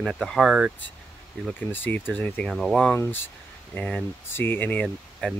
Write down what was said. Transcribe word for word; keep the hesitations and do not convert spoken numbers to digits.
At the heart, you're looking to see if there's anything on the lungs and see any ad-